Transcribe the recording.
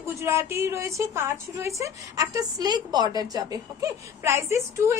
গুজরাটি রয়েছে, কাঁচ রয়েছে, একটা স্লিক বর্ডার যাবে। Okay, price is two.